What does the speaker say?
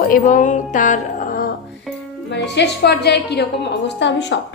এবং তার মানে শেষ পর্যায়ে কীরকম অবস্থা আমি সবটা।